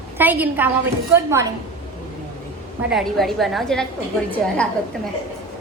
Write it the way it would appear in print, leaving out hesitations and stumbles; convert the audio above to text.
થઈ ગયું કામ હવે. Good morning. માં દાઢી વાડી બનાવો જરાક, ભરી જવા લાગો તમે.